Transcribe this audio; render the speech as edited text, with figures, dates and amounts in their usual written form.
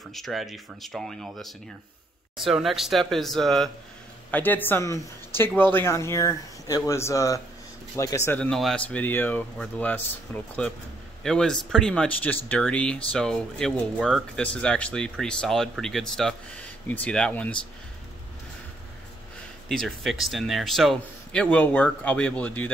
Different strategy for installing all this in here. So next step is I did some TIG welding on here. It was, like I said in the last video or the last little clip, it was pretty much just dirty, so it will work. This is actually pretty solid, pretty good stuff. You can see that one's, these are fixed in there. So it will work. I'll be able to do that.